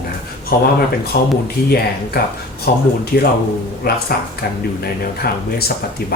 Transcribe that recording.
นะเพราะว่ามันเป็นข้อมูลที่แย้งกับข้อมูลที่เรารักษากันอยู่ในแนวทางเวชปฏิบัติ